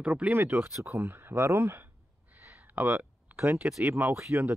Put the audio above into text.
Probleme durchzukommen. Warum? Aber könnte jetzt eben auch hier an der